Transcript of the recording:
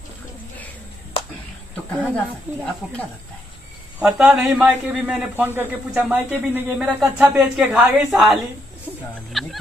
तो कहाँ जा सकती है, आपको क्या लगता है? पता नहीं, मायके भी मैंने फोन करके पूछा, मायके भी नहीं गई, मेरा कच्छा बेच के खा गई साली। साली।